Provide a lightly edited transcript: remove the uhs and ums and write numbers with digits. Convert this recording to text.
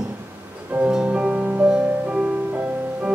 (no speech)